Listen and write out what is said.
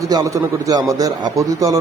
যদি আলোচনা করি যে আমাদের আপতিত আলোর